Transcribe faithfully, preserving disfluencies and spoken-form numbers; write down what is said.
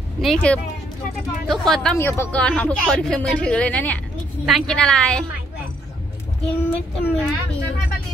นี่คือ ทุกคนต้องมีอุปกรณ์ของทุกคนคือมือถือเลยนะเนี่ยตังกินอะไร กินวิตามินซี